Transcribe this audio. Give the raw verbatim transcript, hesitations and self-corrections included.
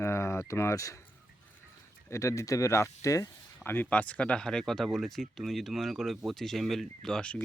তোমার এটা দিতে হবে রাত্রে। আমি পাঁচ কাটা হারে কথা বলেছি, তুমি যদি মনে করো পঁচিশ এম এল দশ।